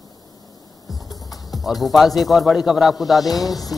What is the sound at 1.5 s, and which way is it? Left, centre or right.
Speech, centre.